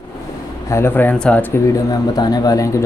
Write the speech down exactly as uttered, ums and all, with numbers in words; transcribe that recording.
Hello friends, आज के video में हम बताने वाले हैं कि।